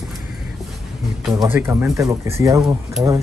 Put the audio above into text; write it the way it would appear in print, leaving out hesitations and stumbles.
Y pues básicamente lo que sí hago cada vez.